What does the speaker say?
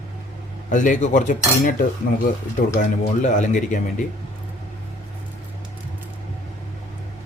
അതിലേക്ക് കുറച്ച് പീനട്ട് നമുക്ക് ഇട്ട് കൊടുക്കാം അതിന് മുകളിൽ അലങ്കരിക്കാൻ വേണ്ടി.